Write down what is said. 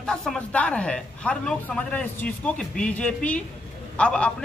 समझदार है, हर लोग समझ रहे हैं इस चीज को कि बीजेपी अब अपने।